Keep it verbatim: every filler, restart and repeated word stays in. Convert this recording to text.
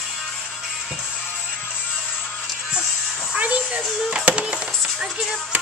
I need to move these. I'm gonna.